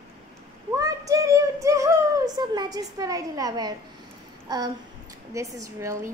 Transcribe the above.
What did you do? চব matches পেলাই দিলা এবাৰ। This is really